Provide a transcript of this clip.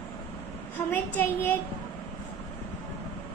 हमें चाहिए।